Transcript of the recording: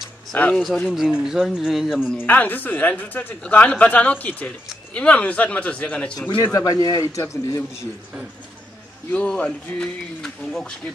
Sauri ndinoenda munhu. Ah, ndisi handitoti but anokitele. Imi hamusati matoziva kana chinhu. Kunetsa panyaya itaps ndeyekuti chii? Yo handiti wanga kusvike.